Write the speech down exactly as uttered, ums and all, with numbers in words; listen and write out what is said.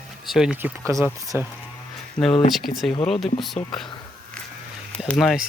Сьогодні хотів показати це невеличкий цей городик кусок. Я знаю,